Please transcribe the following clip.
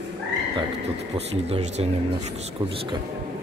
Так, тут после дождя немножко скользко.